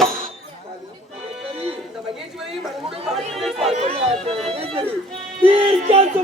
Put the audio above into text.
இந்த மகேஸ்வரி மனமுடன் வாழ்த்துதை. மகேஸ்வரி. தீர்க்க.